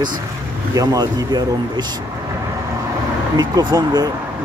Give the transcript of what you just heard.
Yamaha DBR 15 mikrofon ve